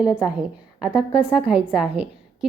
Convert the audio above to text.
आहे. आता कसा खायचा आहे की?